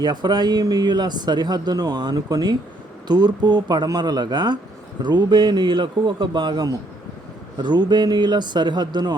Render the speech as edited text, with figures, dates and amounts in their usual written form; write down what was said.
ఎఫ్రాయిమీయుల సరిహద్దును ఆనుకొని తూర్పు పడమరలుగా రూబేనీయులకు ఒక భాగము. రూబేనీయుల సరిహద్దును.